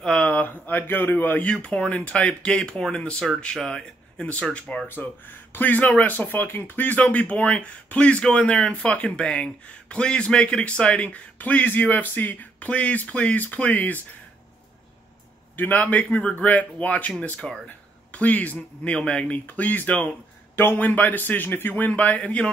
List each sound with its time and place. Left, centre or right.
0.0 s speech: centre
1.5 s speech: centre
4.8 s speech: left
15.5 s speech: left